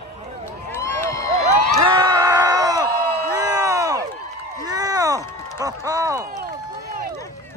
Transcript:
Yeah! Yeah! Yeah!